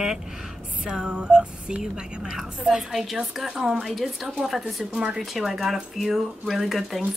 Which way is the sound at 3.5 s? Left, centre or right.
Centre.